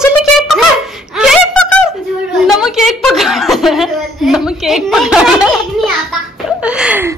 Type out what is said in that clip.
जल्दी केक पकड़, केक पकड़, नमक केक पकड़, नमक केक पकड़। केक नहीं आता।